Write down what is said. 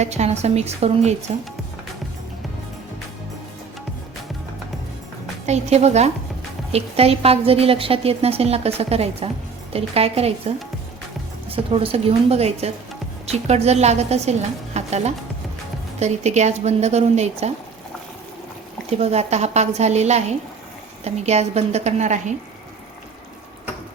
छान असं मिक्स करून घ्यायचं. तर इथे बघा, एकतारी पाक जरी लक्षात येत नसेल ना कसं करायचा, तरी काय करायचं, असं थोडंसं घेऊन बघायचं. चिकट जर लागत असेल ना हाताला तर इथे गॅस बंद करून द्यायचा. इथे बघा, आता हा पाक झालेला आहे. आता मी गॅस बंद करणार आहे.